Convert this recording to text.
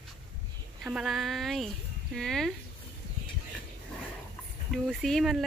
ทำอะไร ฮะ ดูซิมัน